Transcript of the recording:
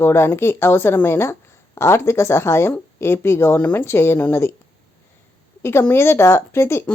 చేసుకోవడానికి అవసరమైన ఆర్థిక సహాయం ఏపీ గవర్నమెంట్ చేయనున్నది. ఇక మీదట ప్రతి